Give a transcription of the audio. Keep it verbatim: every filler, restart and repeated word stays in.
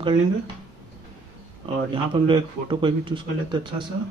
कर लेंगे और यहाँ पर हम लोग एक फ़ोटो कोई भी चूज़ कर लेते हैं अच्छा सा।